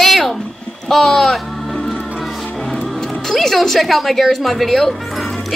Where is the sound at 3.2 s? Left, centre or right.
Centre.